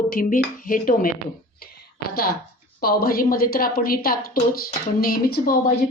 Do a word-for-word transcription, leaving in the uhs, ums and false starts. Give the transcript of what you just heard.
कोथिंबीर, हे टोमॅटो. आता पावभाजीमध्ये तर आपण हे टाकतोच, पण नेहमीच पावभाजी.